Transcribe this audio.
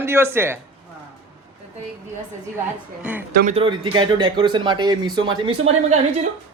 દિવસ છે. તો એક દિવસ હજી વાર છે. તો મિત્રો, રીતિકાએ તો ડેકોરેશન માટે મીશોમાંથી મંગાવી નહીં ચીલું?